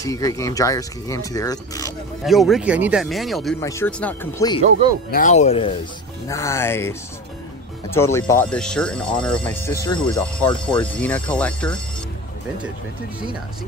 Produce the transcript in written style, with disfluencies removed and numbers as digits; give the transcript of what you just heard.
Great game, Gyruss, good game to the earth. Yo, Ricky, I need that manual, dude. My shirt's not complete. Go, go. Now it is. Nice. I totally bought this shirt in honor of my sister, who is a hardcore Xena collector. Vintage, vintage Xena.